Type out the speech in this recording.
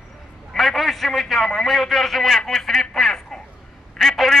Найближчими днями ми одержимо якусь відписку. Відповідно.